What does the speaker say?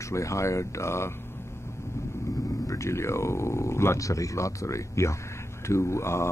Hired Virgilio Lazzari. Yeah. To